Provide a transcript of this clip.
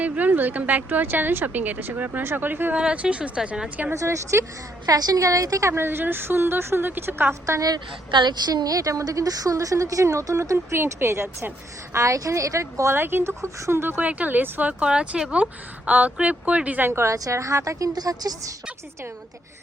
Everyone, welcome back to our channel Shopping Gate. আশা করি আপনারা সকলেই খুবই ভালো আছেন, সুস্থ আছেন। আজকে আমরা চলে এসেছি ফ্যাশন গ্যালারি থেকে আপনাদের জন্য সুন্দর সুন্দর কিছু কাফতানের কালেকশন নিয়ে। এটার মধ্যে কিন্তু সুন্দর সুন্দর কিছু নতুন নতুন প্রিন্ট পেয়ে যাচ্ছেন। আর এখানে এটার গলায় কিন্তু খুব সুন্দর করে একটা লেস ওয়ার্ক করা আছে এবং ক্রেপ করে ডিজাইন করা আছে। আর হাতা কিন্তু থাকছে সিস্টেমের মধ্যে।